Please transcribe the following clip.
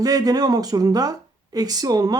L de ne olmak zorunda? Eksi olmak.